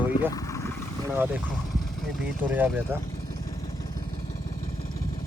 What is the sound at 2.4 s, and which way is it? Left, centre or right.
Speech, centre.